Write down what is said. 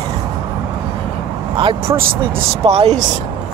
I personally despise